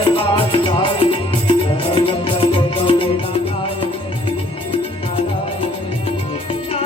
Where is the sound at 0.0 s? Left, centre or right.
Centre.